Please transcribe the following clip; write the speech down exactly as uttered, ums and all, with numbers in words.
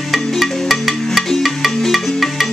(no speech)